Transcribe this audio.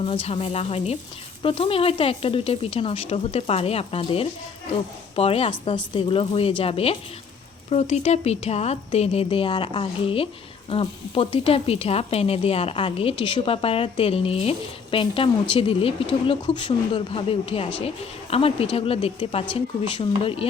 কোনো ঝামেলা হয়নি। প্রথমে হয়তো একটা দুইটা পিঠা নষ্ট হতে পারে আপনাদের, তো পরে আস্তে আস্তে এগুলো হয়ে যাবে। প্রতিটা পিঠা তেলে দেওয়ার আগে, প্রতিটা পিঠা প্যানে দেওয়ার আগে টিস্যু পেপারের তেল নিয়ে প্যানটা মুছে দিলে পিঠাগুলো খুব সুন্দরভাবে উঠে আসে। আমার পিঠাগুলো দেখতে পাচ্ছেন খুবই সুন্দর।